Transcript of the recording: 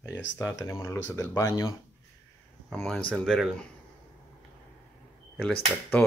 Ahí está, tenemos las luces del baño. Vamos a encender el extractor.